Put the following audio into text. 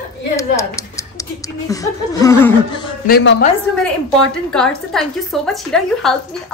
ये नहीं मम्मा, इसमें मेरे इंपॉर्टेंट कार्ड्स थे। Thank you so much Heera, you help me.